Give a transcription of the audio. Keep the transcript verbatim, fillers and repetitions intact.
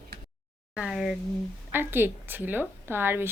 আর আর cake ছিল, তো আর বেশি।